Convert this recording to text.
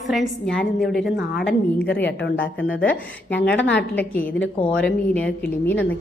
Friends, ഞാനിന്നിവിടെ ഒരു നാടൻ മീൻകറി ആട്ടോ ഉണ്ടാക്കുന്നത്. ഞങ്ങളുടെ നാട്ടിലൊക്കെ ഇതിന് കോരമീൻ, കിളിമീൻ എന്നൊക്കെ.